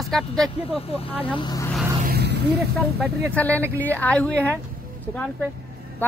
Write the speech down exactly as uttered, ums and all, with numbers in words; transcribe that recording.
नमस्कार। तो देखिए दोस्तों, आज हम e rickshaw battery rickshaw लेने के लिए आए हुए हैं दुकान पे। तो।